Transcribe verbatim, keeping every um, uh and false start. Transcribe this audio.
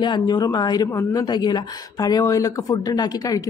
അഞ്ഞൂറും ആയിരം ഒന്നും തികയില്ല. പഴയ ഓയിലൊക്കെ ഫുഡ് ഉണ്ടാക്കി കഴിക്കും.